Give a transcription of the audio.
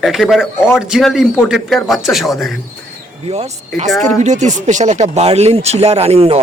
একেবারে original imported pair, বাচ্চা সহ দেখেন। ভিউয়ার্স, আজকের ভিডিওতে স্পেশাল একটা বার্লিন চিলা রানিং নর।